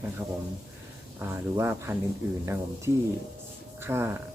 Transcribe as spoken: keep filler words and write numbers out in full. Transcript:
นะครับผม อ่าหรือว่าพันธุ์อื่นๆนะครับผมที่ ค่า